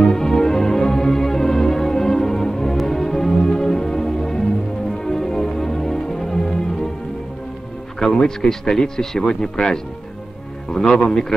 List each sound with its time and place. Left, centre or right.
0.1 s music: centre
8.0 s speech: centre
10.7 s music: centre
11.1 s speech: centre